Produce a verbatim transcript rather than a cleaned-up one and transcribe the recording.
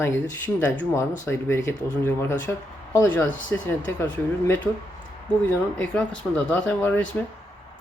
Gelir. Şimdiden cumanız hayırlı bereketli olsun diyorum arkadaşlar. Alacağınız hisse senedi tekrar söylüyorum. Metur. Bu videonun ekran kısmında zaten var resmi.